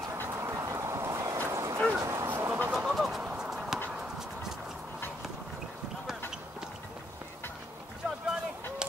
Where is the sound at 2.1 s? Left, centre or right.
Right.